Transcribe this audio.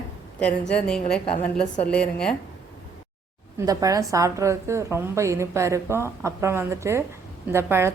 தெரிஞ்சால் நீங்களே கமெண்டில் சொல்லிடுங்க. இந்த பழம் சாப்பிட்றதுக்கு ரொம்ப இனிப்பாக இருக்கும். அப்புறம் வந்துட்டு இந்த பழ.